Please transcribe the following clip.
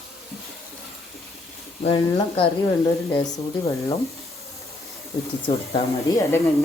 വെള്ളം കറി വേണ്ട ഒരു ലേശം കൂടി വെള്ളം ഉറ്റിച്ച് കൊടുത്താൽ മതി. അല്ലെങ്കിൽ.